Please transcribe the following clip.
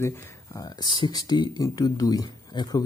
60 into 2, 100।